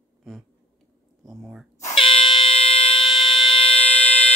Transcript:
A little more.